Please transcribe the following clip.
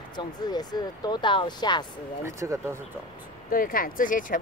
种子也是多到吓死人。这个都是种子。各位看，这些全。